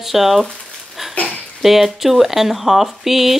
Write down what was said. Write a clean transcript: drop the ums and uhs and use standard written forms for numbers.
So they had 2.5 piece.